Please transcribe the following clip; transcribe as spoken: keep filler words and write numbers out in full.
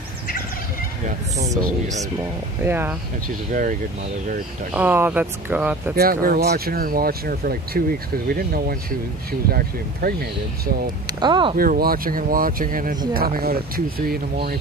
Yeah, totally So sweetheart. Small. Yeah. And she's a very good mother, very protective. Oh, that's good. That's good. yeah, We were watching her and watching her for like two weeks because we didn't know when she was, she was actually impregnated. So Oh. we were watching and watching and then Yeah. coming out at two, three in the morning.